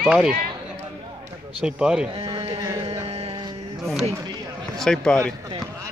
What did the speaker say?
Pari? Sei pari? Sì. Sei pari. Sì.